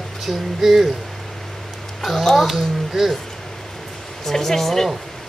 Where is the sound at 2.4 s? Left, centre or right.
Centre.